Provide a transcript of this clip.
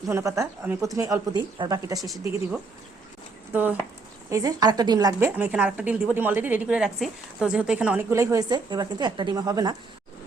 ধনে পাতা আমি প্রথমে অল্প দিই আর বাকিটা শেষের দিকে দিব। তো এই যে আরেকটা ডিম লাগবে, আমি এখানে আরেকটা ডিম দিব। ডিম অলরেডি রেডি করে রাখছি। তো যেহেতু এখানে অনেকগুলোই হয়েছে, এবার কিন্তু একটা ডিমে হবে না।